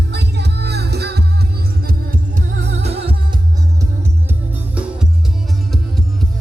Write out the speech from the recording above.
โอ้ยเด้ออายเออ